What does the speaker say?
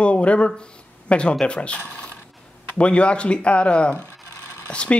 Whatever, makes no difference. When you actually add a speaker.